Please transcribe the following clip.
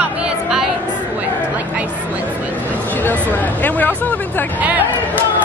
About me is I sweat. Like I sweat, sweat, sweat. She does sweat. And we also live in Texas. And